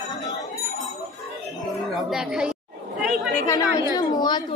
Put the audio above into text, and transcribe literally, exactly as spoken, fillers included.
দেখাই। এখানে হচ্ছে মোয়া।